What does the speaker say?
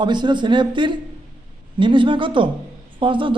অবিচ্ছিন্ন শ্রেণীব্যাপ্তির নিম্নসীমা কত? 5।